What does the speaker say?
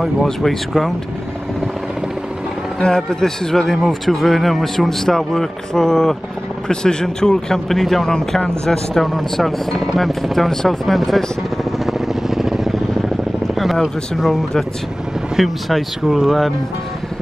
It was waste ground. But this is where they moved to Vernon. We're soon to start work for Precision Tool Company down on Kansas, down on South Memphis, down in South Memphis. And Elvis enrolled at Humes High School.